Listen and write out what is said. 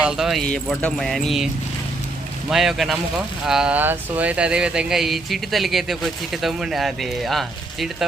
ఈ బొడ్డమ్మాయి అని మా యొక్క నమ్మకం. సో అయితే అదేవిధంగా ఈ చిట్టి తల్లికి అయితే ఒక చిట్టి తమ్ముడిని, అది చిట్టి.